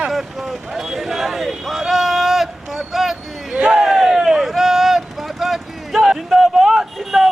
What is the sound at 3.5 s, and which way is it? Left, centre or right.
Crowd, centre.